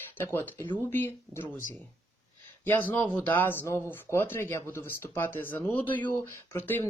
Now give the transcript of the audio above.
Так от, любі друзі, я знову, да, знову вкотре я буду виступати занудою, противником.